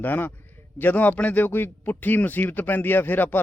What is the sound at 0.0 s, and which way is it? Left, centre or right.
Speech, left.